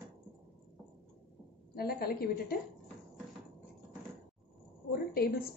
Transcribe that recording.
நல்லா கலக்கி விட்டுட்டு ஒரு டேபிள்